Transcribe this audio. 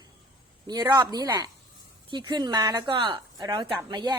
มีรอบนี้แหละ ที่ขึ้นมาแล้วก็เราจับมาแยก